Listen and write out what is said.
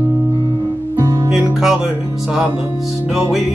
In colors on the snowy